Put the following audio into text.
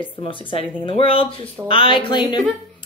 It's the most exciting thing in the world. I claimed him.